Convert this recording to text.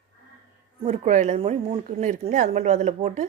முறுக்குழாயில் அது மாதிரி 3 கிண்ணம் இருக்குங்களே, அது மட்டும் அதில் போட்டு.